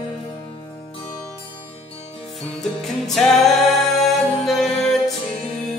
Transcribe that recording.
From the contender to